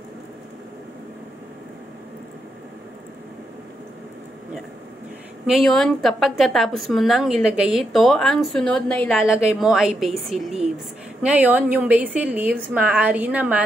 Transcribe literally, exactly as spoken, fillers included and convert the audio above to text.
Yan. Ngayon, kapag katapos mo nang ilagay ito, ang sunod na ilalagay mo ay basil leaves. Ngayon, yung basil leaves, maaari naman